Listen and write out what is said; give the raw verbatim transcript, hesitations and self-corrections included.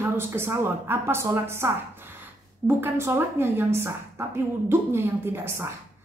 Harus ke salon, apa sholat sah? Bukan sholatnya yang sah, tapi wudhunya yang tidak sah.